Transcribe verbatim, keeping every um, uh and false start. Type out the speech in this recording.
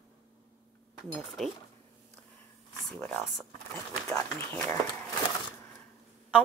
Nifty. Let's see what else have we got in here. Oh,